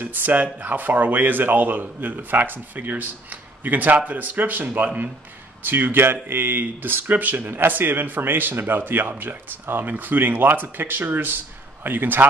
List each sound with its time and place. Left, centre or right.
0.0 s speech: right